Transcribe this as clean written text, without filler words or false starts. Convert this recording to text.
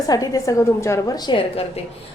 साठी ते सगळं तुमच्याबरोबर शेअर करते.